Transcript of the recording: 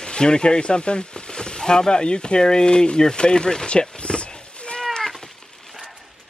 You want to carry something? How about you carry your favorite chips?